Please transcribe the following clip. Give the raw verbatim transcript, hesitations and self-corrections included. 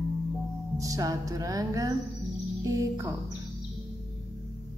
Chaturanga e cobra.